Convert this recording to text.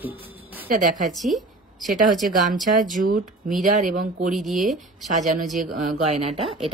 এটা দেখাচ্ছি, সেটা হচ্ছে গামছা, জুট, মিরার এবং কড়ি দিয়ে সাজানো যে গয়নাটা, এটা।